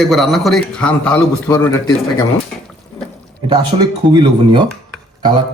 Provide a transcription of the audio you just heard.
একবার রান্না করে খান তাহলে বুঝতে পারবেন এটা টেস্টটা কেমন। এটা আসলে খুবই লোভনীয়, কালার।